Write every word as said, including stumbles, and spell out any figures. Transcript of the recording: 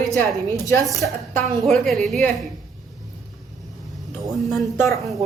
आधी मी जस्ट आत्ता आंघोळ केलेली आहे. दोन नंतर आंघोळ.